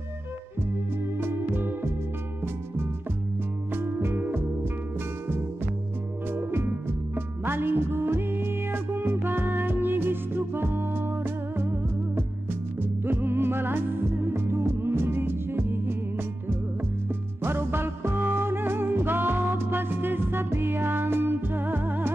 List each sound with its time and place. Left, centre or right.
1.2 s music: right
3.7 s music: right
6.3 s music: right
12.8 s music: right
17.4 s music: right